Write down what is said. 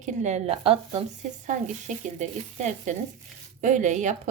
Şekillerle attım. Siz hangi şekilde isterseniz öyle yapın.